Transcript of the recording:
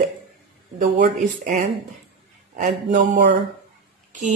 The word is end, and no more key.